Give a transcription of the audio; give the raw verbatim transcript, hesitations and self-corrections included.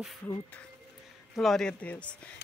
Fruto. Glória a Deus.